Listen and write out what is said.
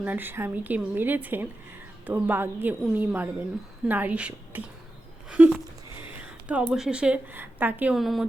ওনার স্বামীকে মেরেছেন, তো বাঘকে উনি মারবেন, নারী শক্তি। তো অবশেষে তাকে অনুমতি।